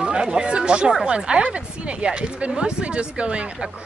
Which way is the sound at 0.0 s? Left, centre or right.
Right.